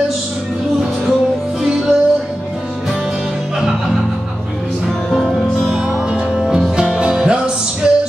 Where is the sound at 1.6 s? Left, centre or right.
Centre.